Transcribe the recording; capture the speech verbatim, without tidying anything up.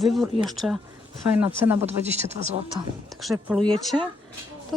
Wybór i jeszcze fajna cena, bo dwadzieścia dwa złote. Także jak polujecie, to